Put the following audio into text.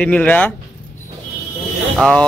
मिल रहा। और।